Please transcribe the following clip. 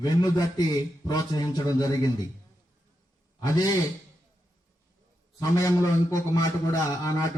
వెన్నుదట్టి ప్రోత్సహించడం జరిగింది. అదే సమయంలో ఇంకొక మాట కూడా ఆనాటి.